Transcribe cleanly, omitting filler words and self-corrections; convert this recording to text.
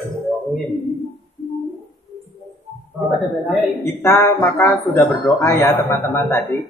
Kita maka sudah berdoa ya teman-teman tadi.